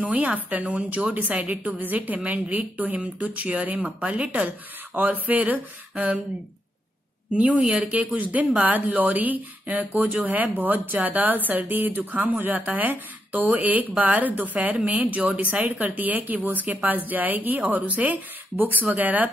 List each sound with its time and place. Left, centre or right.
0.0 s a woman's voice: right
7.3 s speech: right